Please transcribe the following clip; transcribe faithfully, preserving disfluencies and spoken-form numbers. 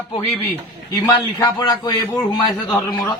পঢ়িবি। ইমান লিখা পঢ়া কৰি এইবোৰ সোমাইছে তহঁতৰ মূৰত।